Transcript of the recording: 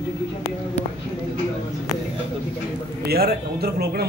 यार, उधर खलो के ना।